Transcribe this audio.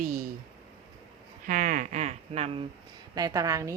4 5 นำในตารางนี้